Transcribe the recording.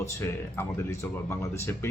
হচ্ছে আমাদের little world বাংলাদেশের।